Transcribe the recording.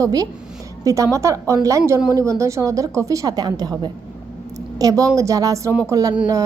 ছবি, পিতামাতার অনলাইন জন্ম নিবন্ধন সনদের কপি সাথে আনতে হবে। এবং যারা শ্রম কল্যাণ